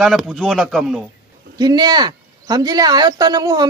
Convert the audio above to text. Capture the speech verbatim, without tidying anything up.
પૂજવો નકમનો. કિન્યા સમજી લે, આયો તને હું.